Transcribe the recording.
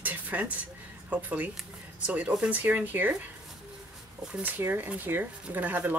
Different, hopefully. So it opens here and here, opens here and here. I'm gonna have a